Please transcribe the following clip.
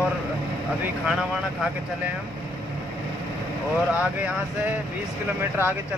और अभी खाना वाना खा के चले हम, और आगे यहाँ से 20 किलोमीटर आगे चल।